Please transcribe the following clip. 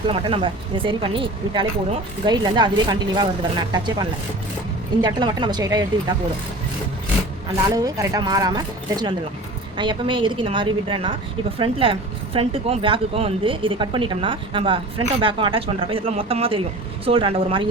மட்டும் நம்ம இதை சரி பண்ணி விட்டாலே போதும். கைட்லேருந்து அதுவே கண்டினியூவாக வந்து வர, நான் டச்சே பண்ணல. இந்த இடத்துல மட்டும் நம்ம ஸ்ட்ரைட்டாக எடுத்து விட்டால் போதும். அந்த அளவு கரெக்டாக மாறாமல் தைச்சுன்னு வந்துடலாம். நான் எப்பவுமே எதுக்கு இந்த மாதிரி விடுறேன்னா, இப்போ ஃப்ரண்ட்டுக்கும் பேக்குக்கும் வந்து இதை கட் பண்ணிட்டோம்னா நம்ம ஃப்ரண்ட்டும் பேக்கும் அட்டாச் பண்ணுறப்ப இந்த இடத்துல மொத்தமாக தெரியும். ஷோல்டர் அந்த ஒரு மாதிரி.